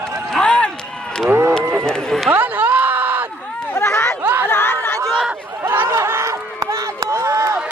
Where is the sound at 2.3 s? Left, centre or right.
Right.